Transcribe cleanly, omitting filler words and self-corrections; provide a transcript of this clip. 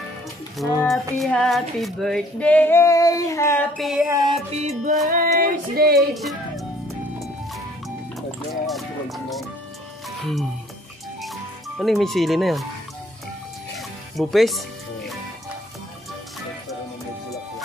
Happy, happy birthday! Happy, happy birthday to... Ano yung may sili na yun? Bupes?